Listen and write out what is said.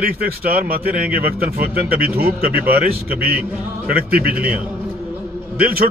तारीख तक स्टार्म आते रहेंगे वक्तन फ़वक्तन, कभी धूप, कभी बारिश, कभी कड़कती बिजलियाँ। दिल छोटा।